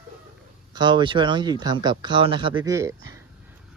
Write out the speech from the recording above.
เข้าไปช่วยน้องหญิงทำกับข้าวนะครับพี่ๆ